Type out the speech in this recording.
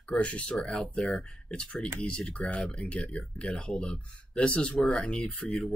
grocery store out there. It's pretty easy to grab and get a hold of. This is where I need for you to